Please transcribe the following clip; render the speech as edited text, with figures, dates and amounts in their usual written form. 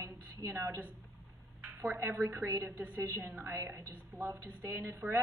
You know, just for every creative decision, I just love to stay in it forever.